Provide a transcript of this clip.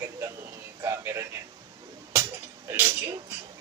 Gandang camera niya. Hello, Chief.